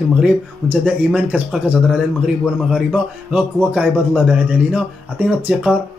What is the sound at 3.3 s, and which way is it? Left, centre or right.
A man's voice, centre.